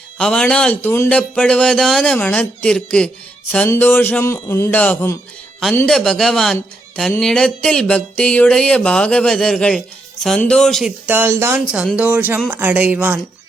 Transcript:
அவனால் தூண்டப்படுவதான மனத்திற்கு சந்தோஷம் உண்டாகும். அந்த பகவான் தன்னிடத்தில் பக்தியுடைய பாகவதர்கள் சந்தோஷித்தால்தான் சந்தோஷம் அடைவான்.